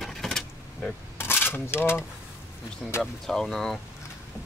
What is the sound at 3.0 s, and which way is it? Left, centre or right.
Speech, centre.